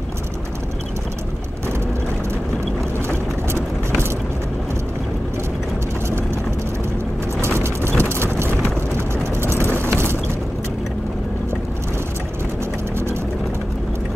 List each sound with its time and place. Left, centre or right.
7.4 s vehicle: right